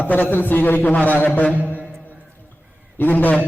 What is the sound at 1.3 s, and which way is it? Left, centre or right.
Mantra, left.